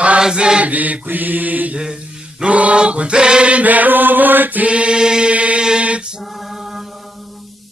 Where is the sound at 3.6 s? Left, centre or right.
Right.